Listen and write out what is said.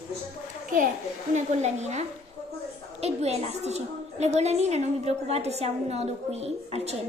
Che è una collanina e due elastici. Le collanine non vi preoccupate se ha un nodo qui al centro.